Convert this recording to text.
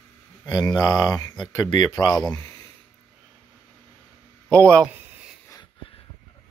And that could be a problem. Oh well.